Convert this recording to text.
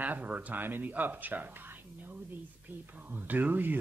Half of her time in the upchuck. Oh, I know these people. Do you?